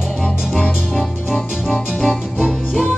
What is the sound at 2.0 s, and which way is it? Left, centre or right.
Music, centre.